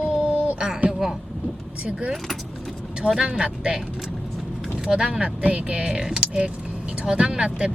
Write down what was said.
아, 이거 지금 저당 라떼. 저당 라떼 이게 100, 저당 라떼.